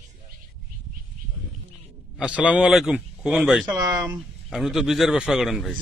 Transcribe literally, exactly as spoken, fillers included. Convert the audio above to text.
আসসালামু আলাইকুম খোকন ভাই। সালাম। আপনি তো বীজের ব্যবসা করেন ভাই?